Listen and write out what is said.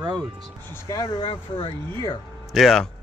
Roads. She scouted around for a year. Yeah.